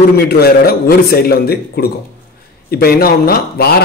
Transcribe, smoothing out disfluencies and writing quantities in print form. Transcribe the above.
100 metre ஒயரோட ஒரு சைடில் வந்து கொடுக்கும். இப்போ என்ன ஆகும்னா வார